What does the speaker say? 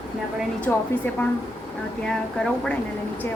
ને આપણે નીચે ઓફિસે પણ ત્યાં કરાવવું પડે ને, એટલે નીચે.